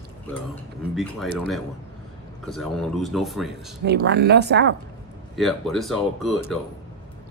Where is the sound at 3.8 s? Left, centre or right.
Right.